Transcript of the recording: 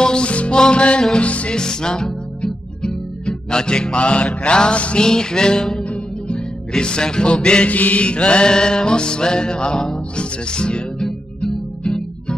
Vzpomenu si snad na těch pár krásných chvil, kdy jsem v obětí tvé o své lásce snil.